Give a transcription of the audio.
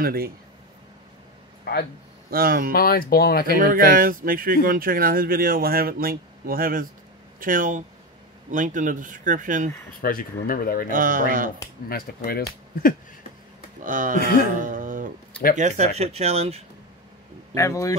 My mind's blown. I can't even think. Guys, make sure you go and check out his video. We'll have it linked. We'll have his channel linked in the description. I'm surprised you can remember that right now. The brain messed up the way it is. Yep, guess that shit challenge. Evolution.